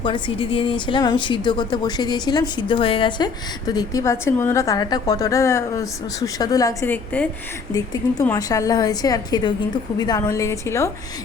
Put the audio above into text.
করে সিটি দিয়ে নিয়েছিলাম, আমি সিদ্ধ করতে বসিয়ে দিয়েছিলাম, সিদ্ধ হয়ে গেছে। তো দেখতেই পাচ্ছেন বন্ধুরা কালারটা কতটা সুস্বাদু লাগছে দেখতে। দেখতে কিন্তু মাশাআল্লাহ হয়েছে, আর খেতেও কিন্তু খুবই দারুণ লেগেছিলো।